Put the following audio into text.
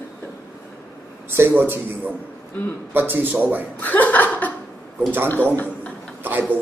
四個字形容，不知所謂。共產黨員大部。